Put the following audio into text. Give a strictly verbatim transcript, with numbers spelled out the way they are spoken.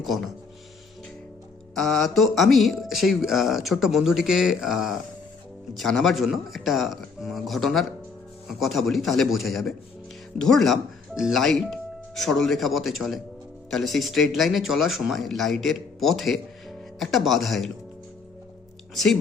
কণা। আহ, তো আমি সেই আহ, ছোট্ট বন্ধুটিকে আহ, জানাবার জন্য একটা উম, ঘটনার কথা বলি, তাহলে বোঝা যাবে। ধরলাম লাইট সরলরেখা পথে চলে, তাহলে সেই স্ট্রেট লাইনে চলার সময় লাইটের পথে একটা বাধা এলো। সেই।